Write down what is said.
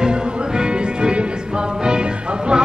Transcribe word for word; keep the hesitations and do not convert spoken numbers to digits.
His dream is bubbly, a